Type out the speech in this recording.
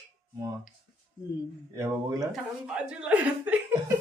मग हे बघ, बघलं. थांब, बाजूला जाते.